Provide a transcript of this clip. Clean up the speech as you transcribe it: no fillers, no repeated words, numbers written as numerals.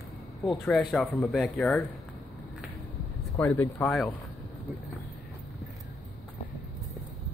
Pull trash out from a backyard. It's quite a big pile.